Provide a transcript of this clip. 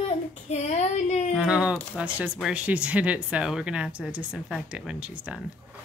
On the counter. Oh, that's just where she did it, so we're going to have to disinfect it when she's done.